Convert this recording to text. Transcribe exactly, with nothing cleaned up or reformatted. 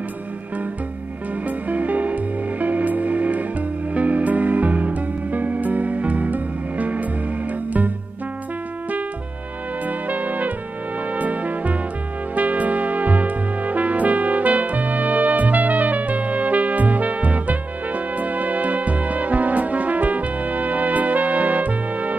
(no speech)